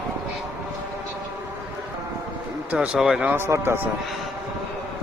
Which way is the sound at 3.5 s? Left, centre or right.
Right.